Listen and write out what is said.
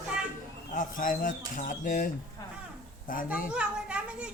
เอาไข่มาถาดหนึ่ง ตามนี้ ต้องลวกเลยนะไม่ใช่